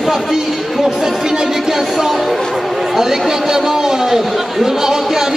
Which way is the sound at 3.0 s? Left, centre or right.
Centre.